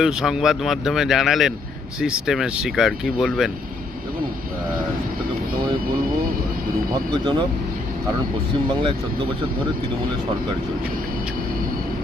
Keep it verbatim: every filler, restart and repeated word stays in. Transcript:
সংবাদ মাধ্যমে জানালেন সিস্টেমের শিকার, কি বলবেন? দেখুন, সবথেকে প্রথমে বলবো দুর্ভাগ্যজনক, কারণ পশ্চিমবাংলায় চোদ্দ বছর ধরে তৃণমূলের সরকার চলছে।